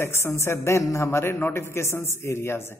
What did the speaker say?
Sections है, then हमारे notifications areas है।